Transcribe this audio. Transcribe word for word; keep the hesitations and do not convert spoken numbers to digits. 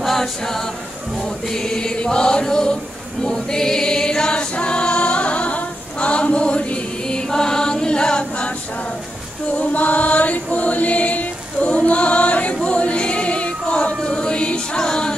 ভাষা মোদের গরব, মোদের আশা, আমরি বাংলা ভাষা। তোমার কোলে তোমার বলে কতই শান্তি।